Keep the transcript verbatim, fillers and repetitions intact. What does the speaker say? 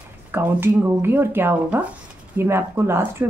Counting होगी और क्या होगा ये मैं आपको लास्ट में।